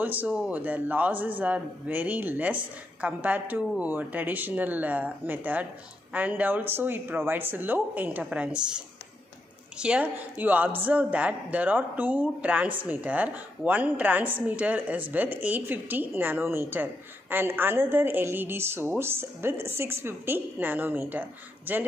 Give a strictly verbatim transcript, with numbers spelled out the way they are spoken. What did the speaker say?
Also, the losses are very less compared to traditional uh, method, and also it provides low interference. Here you observe that there are two transmitter. One transmitter is with eight fifty nanometer and another L E D source with six fifty nanometer. Generally,